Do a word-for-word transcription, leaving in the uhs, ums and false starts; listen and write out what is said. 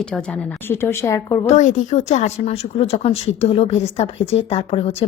এটাও জানে না, সেটাও শেয়ার করবো। তো এদিকে হচ্ছে হাঁসের মাংসগুলো যখন সিদ্ধ হলো, ভেরেস্তা ভেজে তারপরে হচ্ছে।